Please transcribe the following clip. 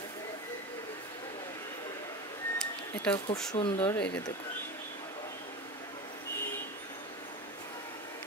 এটাও খুব সুন্দর, এই যে দেখুন।